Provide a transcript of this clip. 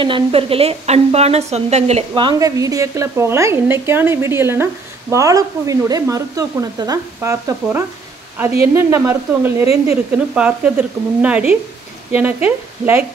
நண்பர்களே, அன்பான சொந்தங்களே, வாங்க வீடியோக்குள்ளே போகலாம். இன்றைக்கான வீடியோலனா வாழைப்பூவினுடைய மருத்துவ குணத்தை தான் பார்க்க போகிறோம். அது என்னென்ன மருத்துவங்கள் நிறைந்து இருக்குன்னு பார்க்கறதற்கு முன்னாடி எனக்கு லைக்